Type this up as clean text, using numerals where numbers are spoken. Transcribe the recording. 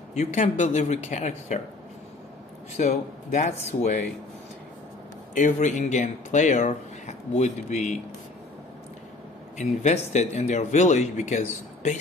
You can build every character. So that's why every in-game player would be invested in their village, because